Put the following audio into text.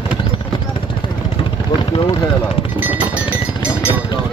উঠে গেল।